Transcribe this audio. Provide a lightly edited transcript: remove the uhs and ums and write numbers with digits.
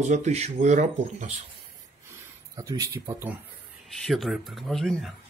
За 1000 в аэропорт нас отвезти потом. Щедрое предложение.